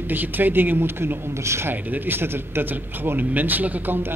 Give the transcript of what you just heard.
Dat je twee dingen moet kunnen onderscheiden. Dat is dat er gewoon een menselijke kant aan.